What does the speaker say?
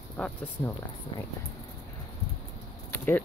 Lots of snow last night. It